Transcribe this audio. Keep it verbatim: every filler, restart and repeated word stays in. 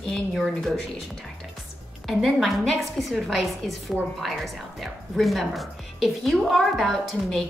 in your negotiation tactics. And then my next piece of advice is for buyers out there. Remember, if you are about to make